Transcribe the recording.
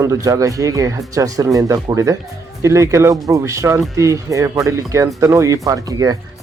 ಒಂದು ಜಾಗ ಹೇಗೆ ಹಚ್ಚ ಹಸಿರಿನಿಂದ ಕೂಡಿದೆ. ಇಲ್ಲಿ ಕೆಲವೊಬ್ರು ವಿಶ್ರಾಂತಿ ಪಡಿಲಿಕ್ಕೆ ಅಂತನೂ ಈ ಪಾರ್ಕಿಗೆ.